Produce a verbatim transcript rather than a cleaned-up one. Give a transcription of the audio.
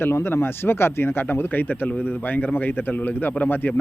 வந்து நம்ம சிவகார்த்திகேயனை காட்டும் போது கைத்தட்டல் விழுகுது, பயங்கரமாக கைத்தட்டல் விழுகுது. அப்புறம் பார்த்தி அப்படின்னா.